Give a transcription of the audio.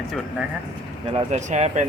จุดนะคะเดี๋ยวเราจะแช่เป็น